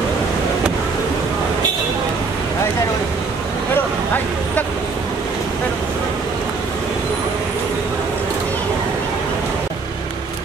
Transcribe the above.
Đây, xe rồi. Xe rồi. Đây.